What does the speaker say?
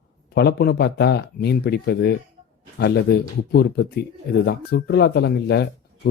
பொழப்புன்னு பார்த்தா மீன் பிடிப்பது அல்லது உப்பு உற்பத்தி இதுதான். சுற்றுலாத்தலம் இல்லை.